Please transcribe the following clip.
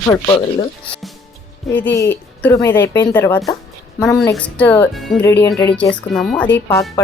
పడిపోగలదు. ఇది తురుమేది అయిపోయిన తర్వాత మనం next ingredient ready చేసుకుందాము. అది పాక్.